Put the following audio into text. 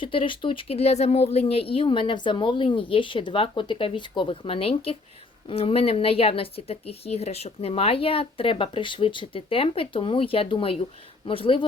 4 штучки для замовлення, і в мене в замовленні є ще два котика військових маленьких. У мене в наявності таких іграшок немає, треба пришвидшити темпи, тому я думаю, можливо,